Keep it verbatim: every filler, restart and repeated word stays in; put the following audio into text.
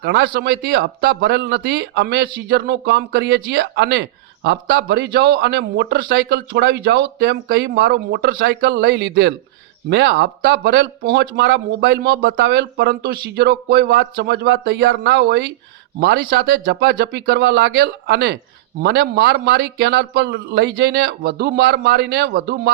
ઘણા સમયથી હપ્તા ભરેલ નથી, અમે સીઝરનું કામ કરીએ છીએ અને હપ્તા ભરી જાઓ અને મોટરસાયકલ છોડાવી જાઓ તેમ કહી મારો મોટરસાયકલ લઈ લીધેલ. મેં હપ્તા ભરેલ પહોંચ મારા મોબાઈલમાં બતાવેલ, પરંતુ સીઝરો કોઈ વાત સમજવા તૈયાર ના હોય મારી સાથે ઝપાઝપી કરવા લાગેલ અને મને માર મારી કેનાલ પર લઈ જઈને વધુ માર મારીને વધુ માર.